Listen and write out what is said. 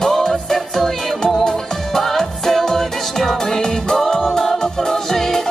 По сердцу ему поцелуй вишневый голову кружит.